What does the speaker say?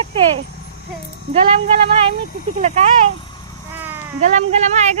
ते गलम गलम आहे मी तिकडं काय गलम गलम आहे.